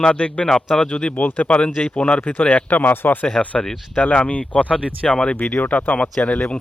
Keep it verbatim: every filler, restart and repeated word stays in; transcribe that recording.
দেখবেন, আপনারা যদি বলতে পারেন যে এই পোনার ভিতরে একটা মাছও আছে হ্যাচারির, তাহলে আমি কথা দিচ্ছি আমার এই ভিডিওটা তো আমার চ্যানেল এবং।